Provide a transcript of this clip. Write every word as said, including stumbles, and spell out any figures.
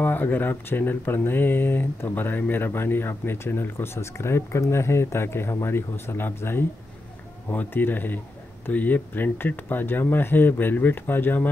अगर आप चैनल पर नए हैं तो बराए मेहरबानी आपने चैनल को सब्सक्राइब करना है ताकि हमारी हौसला अफजाई होती रहे। तो ये प्रिंटेड पाजामा है, वेलवेट पाजामा।